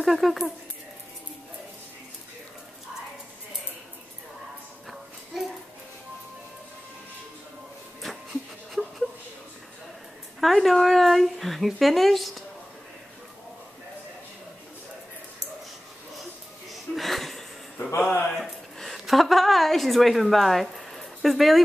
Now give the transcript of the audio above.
Go, go, go. Hi, Nora. You finished? Bye-bye. Bye-bye. She's waving bye. Is Bailey